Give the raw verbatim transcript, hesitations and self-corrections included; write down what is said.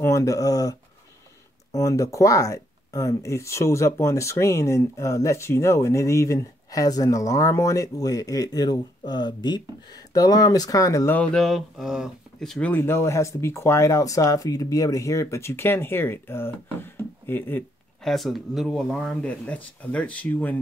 on the uh, on the quad. Um, it shows up on the screen and uh, lets you know, and it even has an alarm on it where it, it'll uh, beep. The alarm is kinda low though. Uh, it's really low. It has to be quiet outside for you to be able to hear it, but you can hear it. Uh, it, it has a little alarm that lets alerts you when